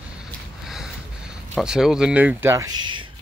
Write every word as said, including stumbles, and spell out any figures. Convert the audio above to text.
Right, so all the new dash.